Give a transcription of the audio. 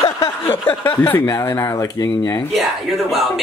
Do you think Natalie and I are like yin and yang? Yeah, you're the wild